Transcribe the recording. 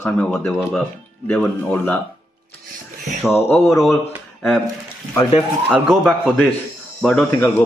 Can't remember what they were, but they weren't all that. So overall, I'll go back for this, but I don't think I'll go